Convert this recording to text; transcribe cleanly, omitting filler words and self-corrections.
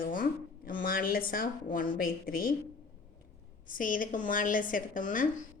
Modulus of 1 by 3. So இதுக்கு modulus எடுத்தோம்னா.